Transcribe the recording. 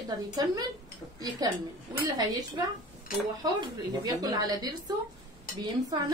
يقدر يكمل يكمل، واللي هيشبع هو حر، اللي بياكل على ضرسه بينفع.